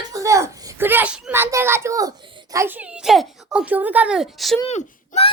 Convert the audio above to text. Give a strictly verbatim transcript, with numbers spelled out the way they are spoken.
주세요. 그래야 십만 돼가지고 다시 이제 어 겨울카드 십만.